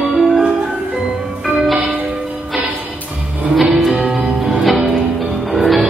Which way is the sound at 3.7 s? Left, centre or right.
Centre.